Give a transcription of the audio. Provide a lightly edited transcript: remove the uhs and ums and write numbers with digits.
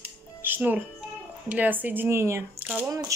Шнур для соединения колоночек.